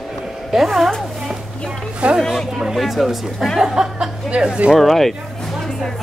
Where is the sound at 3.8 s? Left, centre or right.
Right.